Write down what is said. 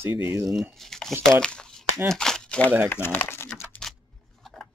See these and just thought, why the heck not?